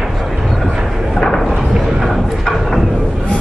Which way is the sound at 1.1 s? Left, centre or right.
Centre.